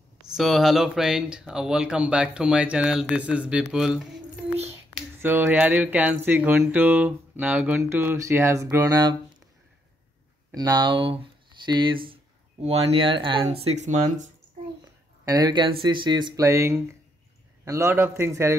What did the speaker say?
So hello friend, welcome back to my channel. This is Bipul. So here you can see Ghontu. Now Ghontu, she has grown up. Now she is 1 year and 6 months. And here you can see she is playing and lot of things here.